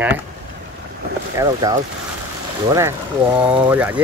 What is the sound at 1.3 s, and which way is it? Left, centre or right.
Speech, centre.